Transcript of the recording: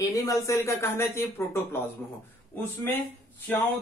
animal cell का कहना चाहिए प्रोटोप्लाज्म हो, उसमें